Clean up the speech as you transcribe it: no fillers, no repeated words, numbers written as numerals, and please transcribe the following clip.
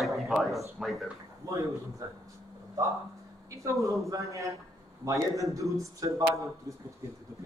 Device, my device. Moje urządzenie, prawda? I to urządzenie ma jeden drut z przerwaniem, który jest podpięty do